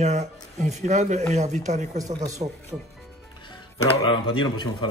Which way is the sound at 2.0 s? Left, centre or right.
Centre.